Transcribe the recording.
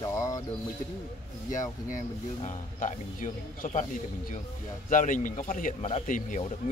Trọ đường 19 Giao, Thuận An, Bình Dương. Tại Bình Dương, xuất phát đi từ Bình Dương. Dạ. Gia đình mình có phát hiện mà đã tìm hiểu được.